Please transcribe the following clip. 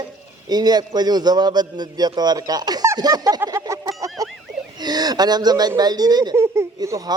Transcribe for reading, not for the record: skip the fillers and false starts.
એને કોઈ હું જવાબ જ નથી દેતો હરકા. અને આમ જો મારી બાયડી રહી ને, એ તો.